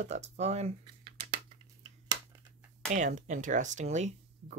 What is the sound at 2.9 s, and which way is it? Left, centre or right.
Speech, right.